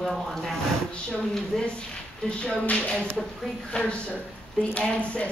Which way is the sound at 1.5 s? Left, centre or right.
Centre.